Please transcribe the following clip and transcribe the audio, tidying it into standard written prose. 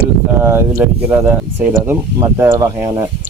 இதில் இருக்கிறத செய்கிறதும் மற்ற வகையான.